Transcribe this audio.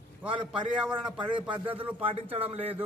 వాళ్ళు పర్యావరణ పద్ధతులు పాటించడం లేదు.